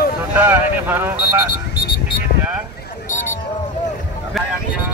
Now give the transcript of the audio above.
Sudah, ini baru kena sedikit ya.